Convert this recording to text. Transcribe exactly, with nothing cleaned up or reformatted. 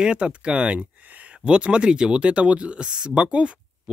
Эта ткань. Вот смотрите, вот это вот с боков.